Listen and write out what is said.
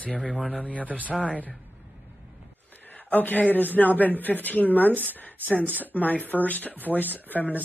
See everyone on the other side. Okay, it has now been 15 months since my first Voice Feminism.